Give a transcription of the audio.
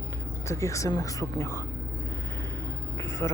В таких самих сукнях. 140.